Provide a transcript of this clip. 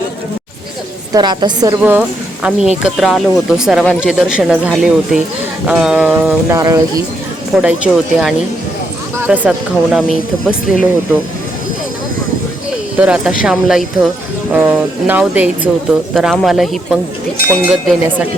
तर आता सर्व आम्ही एकत्र आलो होतो, सर्वांचे दर्शन झाले होते, नारळही फोडायचे होते आणि प्रसाद खाऊन आम्ही इथं बसलेलो होतो. तर आता श्यामला इथं नाव द्यायचं होतं, तर आम्हाला ही पंगत देण्यासाठी.